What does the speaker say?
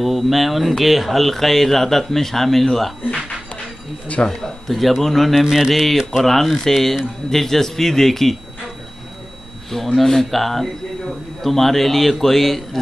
तो मैं उनके हल्क़ा इरादत में शामिल हुआ। अच्छा। तो जब उन्होंने मेरी कुरान से दिलचस्पी देखी तो उन्होंने कहा तुम्हारे लिए कोई।